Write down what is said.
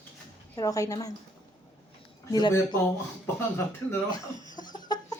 Pero okay naman. Nilamig. Sabi pa pangangatin na naman.